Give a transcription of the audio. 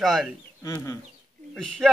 الشاري.